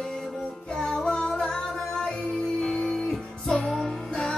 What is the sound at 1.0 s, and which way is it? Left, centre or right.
Music, centre.